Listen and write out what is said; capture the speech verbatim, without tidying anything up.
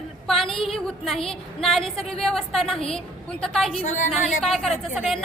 पाणीही होत नाही, नाली सगळी व्यवस्था नाही, कोणतं काही होत नाही. काय करायचं सगळ्यांना?